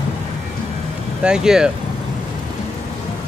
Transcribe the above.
Thank you.